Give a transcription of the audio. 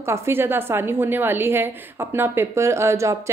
काफ़ी ज़्यादा आसानी होने वाली है अपना पेपर जो आप चेक।